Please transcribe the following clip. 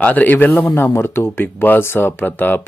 ಆದ್ರೆ ಇವೆಲ್ಲವನ್ನ ಮರೆತು ಬಿಗ್ ಬಾಸ್ ಪ್ರತಾಪ್.